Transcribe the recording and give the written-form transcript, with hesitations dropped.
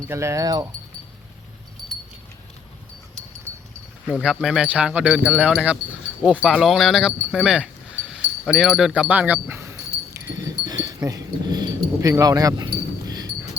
กันแล้ว นู่นครับแม่แม่ช้างก็เดินกันแล้วนะครับ โอ้ฝ่าร้องแล้วนะครับแม่แม่ ตอนนี้เราเดินกลับบ้านครับ นี่ ผู้พิงเรานะครับ